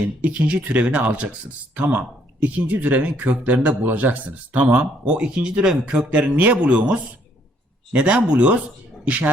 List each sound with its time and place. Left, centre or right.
0.2 s speech: right